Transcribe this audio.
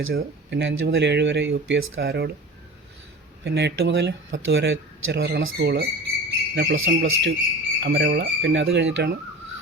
പിന്നെ 5 മുതൽ 7 വരെ UPS Karode. പിന്നെ 8 മുതൽ 10 വരെ ചെറുവർക്കണ സ്കൂള്. പിന്നെ +1 +2 അമരവിള. പിന്നെ അത് കഴിഞ്ഞിട്ടാണ്.